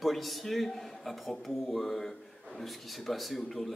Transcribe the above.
Policier à propos de ce qui s'est passé autour de la